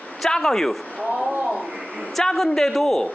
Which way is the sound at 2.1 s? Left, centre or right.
Centre.